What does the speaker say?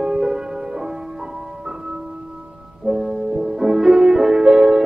(no speech)